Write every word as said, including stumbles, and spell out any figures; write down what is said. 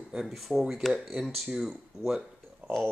And before we get into what all